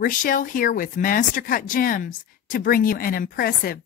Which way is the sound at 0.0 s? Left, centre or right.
Left.